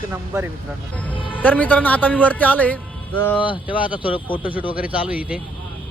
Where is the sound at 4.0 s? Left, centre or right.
Centre.